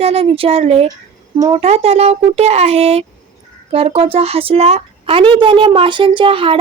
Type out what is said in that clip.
त्याला विचारले, "मोठा तलाव कुठे आहे?" करकोचा हसला आणि त्याने माशांच्या.